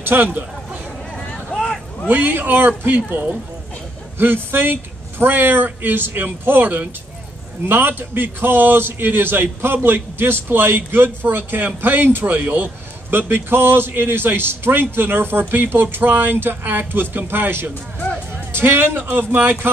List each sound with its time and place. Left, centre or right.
0.0 s a man's voice: right
1.1 s a sound: centre
2.0 s a man's voice: right
12.3 s a man's voice: right